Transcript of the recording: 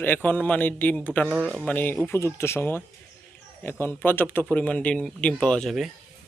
এখন মানে ডিম ফুটানোর মানে উপযুক্ত সময়, এখন পর্যাপ্ত পরিমাণ ডিম পাওয়া যাবে।